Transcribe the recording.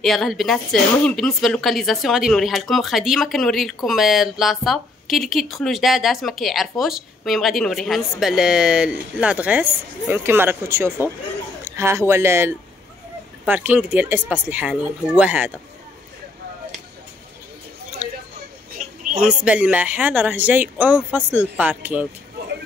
يلا البنات، المهم بالنسبة لل localisation غادي نوريها لكم، واخا ديما كنوري لكم البلاصة، كاين اللي كيدخلوا جدادات ما كيعرفوش. المهم غادي نوريها. بالنسبة l'adresse يمكن ما راكم تشوفوا، ها هو ال parking ديال espace الحنين هو هذا. بالنسبة للمحل راه جاي en face ال parking.